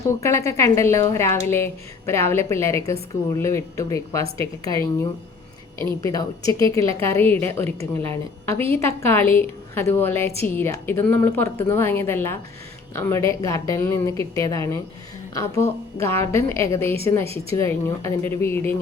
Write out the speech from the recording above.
പൂക്കളൊക്കെ കണ്ടല്ലോ രാവിലെ. അപ്പോൾ രാവിലെ പിള്ളേരൊക്കെ സ്കൂളിൽ വിട്ടു, ബ്രേക്ക്ഫാസ്റ്റൊക്കെ കഴിഞ്ഞു. ഇനിയിപ്പോൾ ഇതാ ഉച്ചക്കേക്കുള്ള കറിയുടെ ഒരുക്കങ്ങളാണ്. അപ്പോൾ ഈ തക്കാളി അതുപോലെ ചീര ഇതൊന്നും നമ്മൾ പുറത്തുനിന്ന് വാങ്ങിയതല്ല, നമ്മുടെ ഗാർഡനിൽ നിന്ന് കിട്ടിയതാണ്. അപ്പോൾ ഗാർഡൻ ഏകദേശം നശിച്ചു കഴിഞ്ഞു. അതിന്റെ ഒരു വീഡിയോ.